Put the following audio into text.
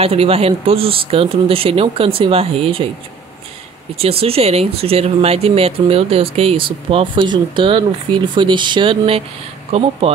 Ali varrendo todos os cantos, não deixei nenhum canto sem varrer, gente. E tinha sujeira, hein? Sujeira mais de metro, meu Deus, que isso. O pó foi juntando, o filho foi deixando, né? Como pode?